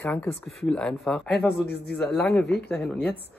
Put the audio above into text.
Krankes Gefühl einfach. Einfach so dieser lange Weg dahin und jetzt